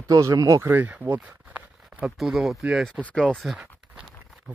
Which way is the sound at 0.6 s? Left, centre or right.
Right.